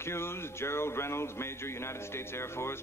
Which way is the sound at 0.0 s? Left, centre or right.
Left.